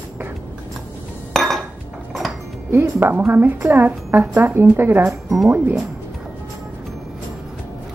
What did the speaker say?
Y vamos a mezclar hasta integrar muy bien.